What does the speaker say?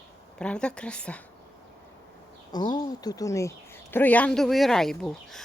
Правда, краса? О, тут у неї трояндовий рай був.